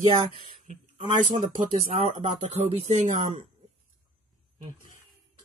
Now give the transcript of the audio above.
Yeah, I just wanted to put this out about the Kobe thing.